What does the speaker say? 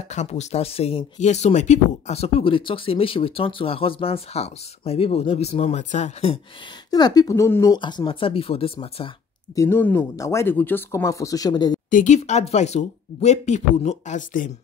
Camp will start saying, yes, so my people, and some people go to talk say make she return to her husband's house. My people will not be small matter. So that people don't know as matter be for this matter. They don't know. Now why they go just come out for social media? They give advice, oh, where people no ask them.